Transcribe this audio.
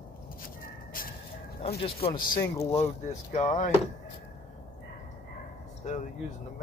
I'm just going to single load this guy instead of using the